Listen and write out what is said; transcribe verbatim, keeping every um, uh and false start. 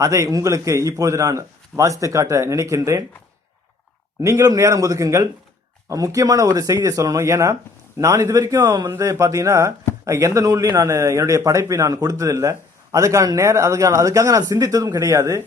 அதை உங்களுக்கு இப்பொழுது நான் வாசித்து காட்ட நினைக்கின்றேன். நீங்களும் நேரம் ஒதுக்குங்கள். முக்கியமான ஒரு செய்தியை சொல்லணும். ஏன்னா நான் இது வரைக்கும் வந்து பார்த்தீங்கன்னா எந்த நூல்லையும் நான் என்னுடைய படைப்பை நான் கொடுத்ததில்லை. அதுக்கான நேரம் அதுக்கான அதுக்காக நான் சிந்தித்ததும் கிடையாது.